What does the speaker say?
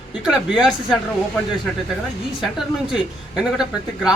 ఇక్కడ BRC centre open చేసినట్టయితే కనుక ఈ సెంటర్ నుంచి, ఎందుకంటే ప్రతి గ్రామం.